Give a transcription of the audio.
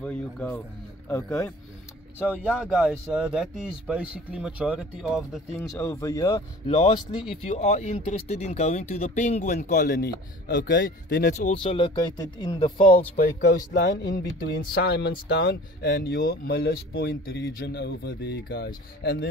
You go. Okay. So yeah, guys, that is basically majority of the things over here. Lastly, if you are interested in going to the penguin colony, okay, then it's also located in the False Bay coastline in between Simonstown and your Miller's Point region over there, guys. And then